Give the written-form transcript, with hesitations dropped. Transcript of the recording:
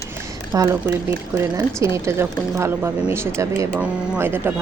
ভালো করে বিট করে নেন। চিনিটা যখন ভালোভাবে মিশে যাবে এবং ময়দাটা।